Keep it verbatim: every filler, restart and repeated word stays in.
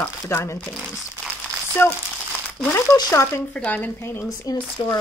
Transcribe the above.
For diamond paintings. So when I go shopping for diamond paintings in a store